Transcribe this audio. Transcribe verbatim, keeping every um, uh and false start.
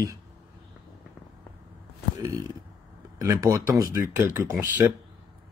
L'importance de quelques concepts.